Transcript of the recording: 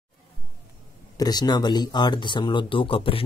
प्रश्नावली 8.2 का प्रश्न।